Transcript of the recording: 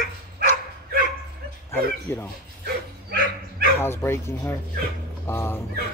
How to, you know, housebreaking her.